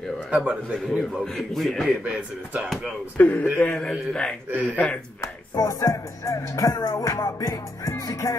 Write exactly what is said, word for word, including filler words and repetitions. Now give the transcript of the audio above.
Yeah, right. How about to say, we low key, we, we advancing as time goes. Yeah, that's facts. That's facts. Four seven, playing around with my bitch. She came.